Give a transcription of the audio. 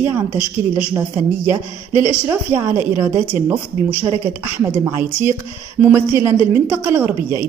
عن تشكيل لجنة فنية للإشراف على إيرادات النفط بمشاركة أحمد معيتيق ممثلا للمنطقة الغربية.